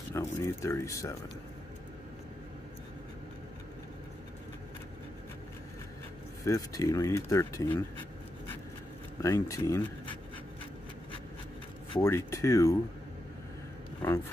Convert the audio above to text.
No, we need 37. 15, we need 13. 19. 42. Wrong.